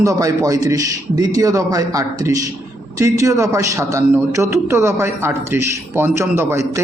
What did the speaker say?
দফায় 35, দ্বিতীয় দফায় 38, তৃতীয় দফায় 57, চতুর্থ দফায় 38, পঞ্চম দফায়।